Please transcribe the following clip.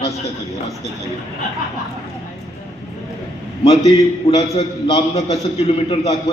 रस्त्याचा घे, रस्त्याचा घे. मग ती कुणाचं लांबनं कसं किलोमीटर दाखवत.